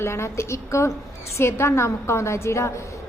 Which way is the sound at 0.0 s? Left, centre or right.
Left.